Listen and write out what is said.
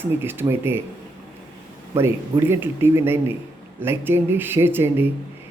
మీకు ఇష్టమైతే మరి గుడిగంటల TV9ని లైక్ చేయండి, షేర్ చేయండి.